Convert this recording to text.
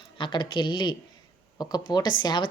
అక్కడికి వెళ్ళి ఒక పూట సేవ.